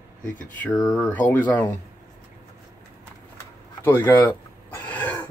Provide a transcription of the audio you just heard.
He could sure hold his own. So he got up.